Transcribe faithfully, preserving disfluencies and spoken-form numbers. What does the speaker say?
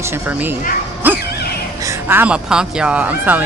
For me. I'm a punk, y'all. I'm telling